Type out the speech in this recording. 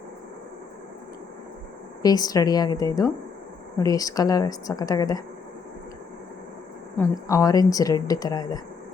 Paste ರೆಡಿಯಾಗಿದೆ ಇದು. ನೋಡಿ, ಎಷ್ಟು ಕಲರ್ ಎಷ್ಟು ಸಖತ್ತಾಗಿದೆ. ಒಂದು ಆರೆಂಜ್ ರೆಡ್ ಥರ ಇದೆ.